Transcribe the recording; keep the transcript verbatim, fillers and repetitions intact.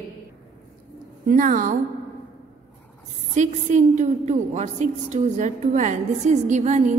Now six into two or six twos are twelve. This is given in.